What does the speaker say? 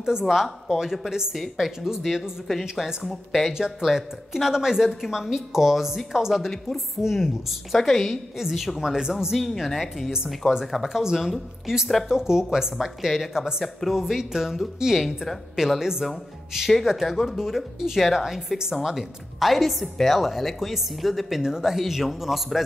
Lá pode aparecer pertinho dos dedos do que a gente conhece como pé de atleta, que nada mais é do que uma micose causada ali por fungos. Só que aí existe alguma lesãozinha, né, que essa micose acaba causando, e o estreptococo, essa bactéria, acaba se aproveitando e entra pela lesão, chega até a gordura e gera a infecção lá dentro. A erisipela, ela é conhecida dependendo da região do nosso Brasil.